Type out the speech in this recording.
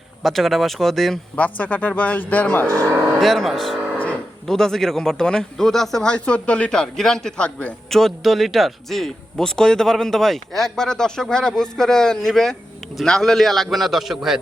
বাচ্চা কাটা বয়স কতদিন? বাচ্চা কাটার বয়স 1.5 মাস। 1.5 মাস। জি। দুধ আছে কিরকম বর্তমানে? দুধ আছে ভাই 14 লিটার, গ্যারান্টি থাকবে। 14 লিটার? জি। বুঝ করে দিতে পারবেন তো ভাই? একবারে দর্শক ভাইরা বুঝ করে নিবে, না হলে লিয়া লাগবে না দর্শক ভাই।